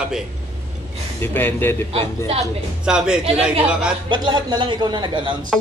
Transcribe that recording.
Sabi. Depende, depende. Sabi. Sabi, July, di ba, Kat? Ba't lahat na lang ikaw na nag-announce?